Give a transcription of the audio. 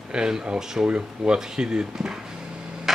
And I'll show you what he did.